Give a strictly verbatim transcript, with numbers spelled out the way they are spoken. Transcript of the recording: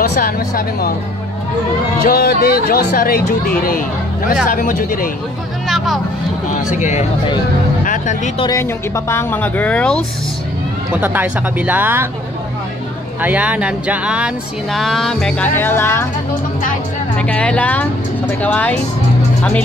Josa, ano masasabi mo? Jody, Josa Ray, Judy Ray. Ano masasabi mo, Judy Ray? Gutom na ako. Ah, sige, okay. At nandito rin yung iba pang mga girls. Punta tayo sa kabila. Ayan, nandyan sina Mikaela. Mikaela, sabay kaway.